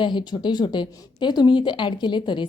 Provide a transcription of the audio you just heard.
आहेत छोटे छोटे, ते तुम्ही इथे ॲड केले तरी.